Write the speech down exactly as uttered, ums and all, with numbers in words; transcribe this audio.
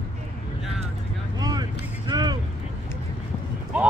One, two.